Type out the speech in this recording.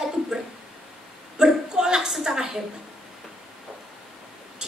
Itu bergolak secara hebat.